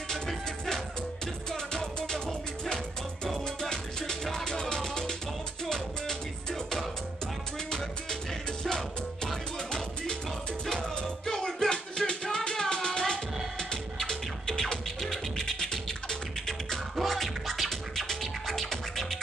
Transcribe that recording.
The misconception. Just got a call from the homie Tech. I'm going back to Chicago. On tour where we still go. I bring records in the show. Hollywood Hope, he calls me Joe. Going back to Chicago. What?